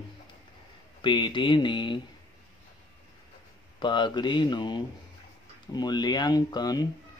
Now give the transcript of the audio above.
પેઢીની પાઘડીનું મૂલ્યાંકન.